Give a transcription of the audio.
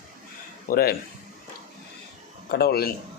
ஒரு கடவுளின்.